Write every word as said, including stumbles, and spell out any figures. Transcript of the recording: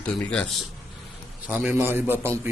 Tumigas. Saka may mga iba pang.